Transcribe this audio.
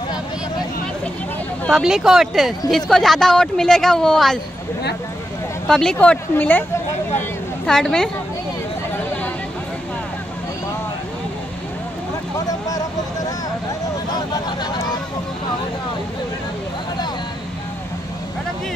Public vote, जिसको ज़्यादा vote मिलेगा वो आज पब्लिक वोट मिले थर्ड में।